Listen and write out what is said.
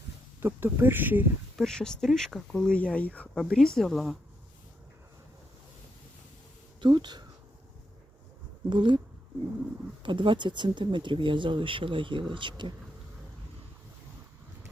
Тобто перша стрижка, коли я їх обрізала, тут були по 20 сантиметрів, я залишила гілочки.